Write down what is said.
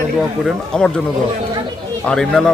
দোয়া করেন, আমার জন্য দোয়া করেন। আর এই মেলা।